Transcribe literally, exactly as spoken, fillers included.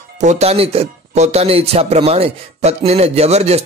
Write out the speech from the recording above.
પોતાની પોતાની ઈચ્છા પ્રમાણે પત્નીને જબરજસ્ત.